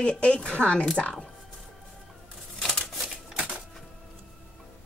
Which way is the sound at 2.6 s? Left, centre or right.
Centre.